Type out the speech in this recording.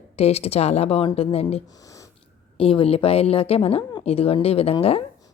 Taste చాలా బాగుంటుందండి. ఈ ఉల్లిపాయల్లోకే మనం ఇదిగోండి ఈ విధంగా.